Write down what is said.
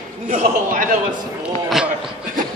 No, I thought it was 4.